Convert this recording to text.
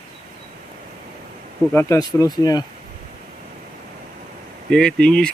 Pokok kantan seterusnya. Okey, tinggi.